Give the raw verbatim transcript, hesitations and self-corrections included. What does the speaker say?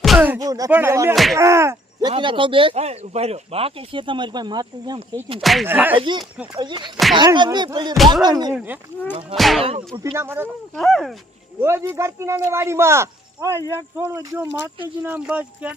ઊભું નથી પણ અમે રહેવાનું. વેચી નાખો બે. એ, ઉભા રહ્યો. બાકી છે તમારી પાસે માતાજી આમ શેકીને ખાઈ છે. હજી હજી બાકરની પડી બાકરની. ઊભી ના મારો. કોઈ બી કરતી ના ને વાડીમાં. આ એક છોડવો જો માતાજી નામ બસ.